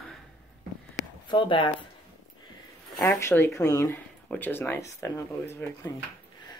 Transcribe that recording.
Full bath. Actually clean, which is nice. They're not always very clean.